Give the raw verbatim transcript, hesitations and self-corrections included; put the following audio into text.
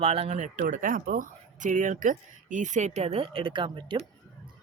വളങ്ങൾ ഇട്ട് കൊടുക്കാൻ. അപ്പോൾ ചെടികൾക്ക് ഈസി ആയിട്ട് അത് എടുക്കാൻ പറ്റും.